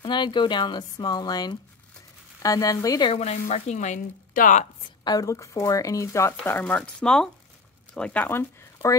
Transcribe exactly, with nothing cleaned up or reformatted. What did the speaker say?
And then I'd go down this small line. And then later when I'm marking my dots, I would look for any dots that are marked small, so like that one, or